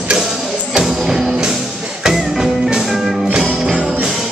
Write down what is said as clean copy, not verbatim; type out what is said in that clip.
That don't matter.